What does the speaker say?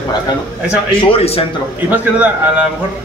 Para acá, ¿no? Eso, sur y centro. Y más que nada, a lo mejor.